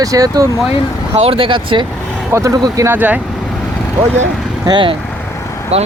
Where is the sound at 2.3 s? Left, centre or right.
Right.